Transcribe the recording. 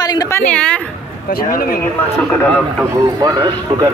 Paling depan ya. Kasih minum ingin masuk ke dalam Tugu Monas bukan.